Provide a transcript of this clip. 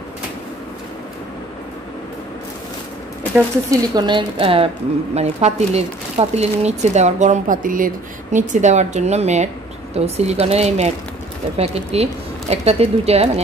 এটা হচ্ছে সিলিকনের মানে পাতিলের নিচে দেওয়ার, গরম পাতিলের নিচে দেওয়ার জন্য ম্যাট। তো সিলিকনের এই ম্যাট প্যাকেটটি একটাতে দুইটা, মানে।